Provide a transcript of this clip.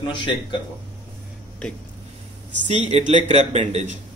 નો શેક કરવો. ઠીક. સી એટલે ક્રેપ બેન્ડેજ.